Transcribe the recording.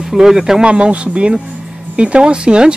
Flores, até uma mão subindo. Então assim, antes